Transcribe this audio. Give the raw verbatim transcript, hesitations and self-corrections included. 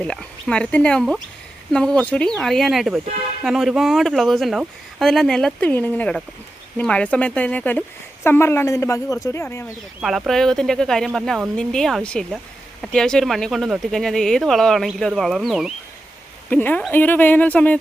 ഇല്ല, മരത്തിന്റെ ആകുമ്പോൾ നമുക്ക് കുറച്ചുകൂടി അറിയാനായിട്ട് പറ്റും. കാരണം ഒരുപാട് ഫ്ലവേഴ്സ് ഉണ്ടാവും, അതെല്ലാം നിലത്ത് വീണിങ്ങനെ കിടക്കും. ഇനി മഴ സമയത്തതിനേക്കാളും സമ്മറിലാണ് ഇതിന്റെ ഭംഗി കുറച്ചുകൂടി അറിയാൻ വേണ്ടി പറ്റും. വളപ്രയോഗത്തിന്റെയൊക്കെ കാര്യം പറഞ്ഞാൽ ഒന്നിന്റെയും ആവശ്യമില്ല. അത്യാവശ്യം ഒരു മണ്ണിൽ കൊണ്ട് നിർത്തിക്കഴിഞ്ഞാൽ അത് ഏത് വളമാണെങ്കിലും അത് വളർന്നോളും. പിന്നെ ഈ ഒരു വേനൽ സമയത്ത്.